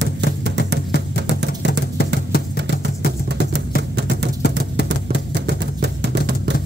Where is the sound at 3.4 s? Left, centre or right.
Right.